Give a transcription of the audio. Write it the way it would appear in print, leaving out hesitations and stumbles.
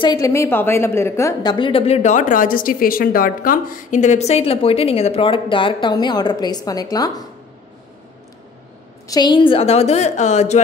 வெப்சைட்லையுமே இப்போ அவைலபிள் இருக்குது. www.rajasreefashion.com இந்த வெப்சைட்டில் போயிட்டு நீங்கள் இந்த ப்ராடக்ட் டேரெக்டாகவுமே ஆர்டர் ப்ளேஸ் பண்ணிக்கலாம். செயின்ஸ், அதாவது.